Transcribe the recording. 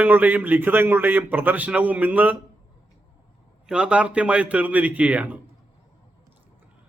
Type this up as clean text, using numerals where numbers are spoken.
ലിഖിതങ്ങളുടെയും പ്രദർശനവും ഇന്ന് യാഥാർത്ഥ്യമായി തീർന്നിരിക്കുകയാണ്.